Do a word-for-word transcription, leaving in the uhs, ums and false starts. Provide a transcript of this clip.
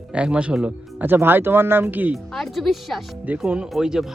এক মাস হলো। আচ্ছা ভাই, তোমার নাম কি? আর্য বিশ্বাস। দেখুন ওই যে।